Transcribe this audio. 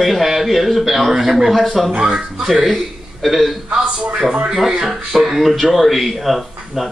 Have, yeah, there's a balance. We'll have some serious. And then, Housewarming party reaction. But majority. Not.